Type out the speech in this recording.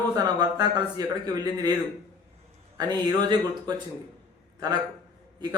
తన భర్త కలిసి ఎక్కడికి వెళ్ళింది లేదు అని ఈరోజే గుర్తుకొచ్చింది తనకు. ఇక.